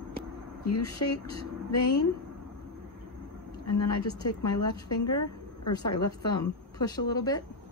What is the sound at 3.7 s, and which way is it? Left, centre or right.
Speech, left.